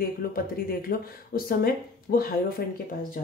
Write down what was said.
देख लो, पत्री देख लो, उस समय वो हायरोफेंट के पास जाता।